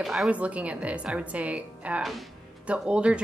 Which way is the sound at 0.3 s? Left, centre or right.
Right.